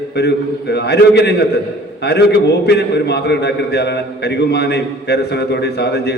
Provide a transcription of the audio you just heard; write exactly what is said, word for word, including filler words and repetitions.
ഒരു ആരോഗ്യരംഗത്ത് ആരോഗ്യ വകുപ്പിന് ഒരു മാതൃക ഉണ്ടാക്കിയ ആളാണ്. കരികുമാനെയും ഏറെ സ്നേഹത്തോടെ സ്വാഗതം ചെയ്യുന്നു.